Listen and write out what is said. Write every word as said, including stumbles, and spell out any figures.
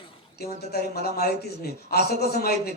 ते म्हणतात, अरे मला माहितीच नाही. असं कसं माहित नाही?